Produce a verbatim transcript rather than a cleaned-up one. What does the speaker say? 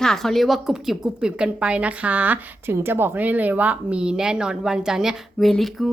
ค่ะเขาเรียกว่ากรุบกริบกรุบกริบกันไปนะคะ ถึงจะบอกได้เลยว่ามีแน่นอนวันจันทร์เนี่ย very good.